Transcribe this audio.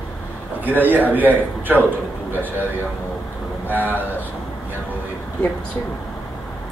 Y que él ahí había escuchado torturas ya, digamos, prolongadas y algo de esto. Y es posible.